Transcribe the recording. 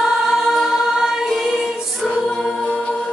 Iisus.